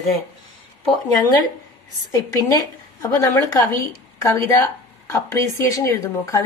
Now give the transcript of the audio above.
അപ്പോൾ ഞങ്ങൾ പിന്നെ അപ്പോൾ നമ്മൾ കവിത അപ്രീസിയേഷൻ എഴുതുമ്പോൾ,